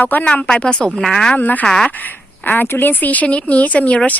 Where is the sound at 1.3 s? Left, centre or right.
Left.